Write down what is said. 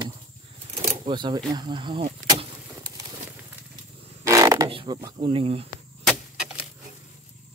Buah sawitnya mau. Wih, pelepah kuning nih.